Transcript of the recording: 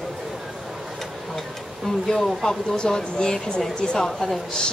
好，我们就话不多说，直接开始来介绍他的。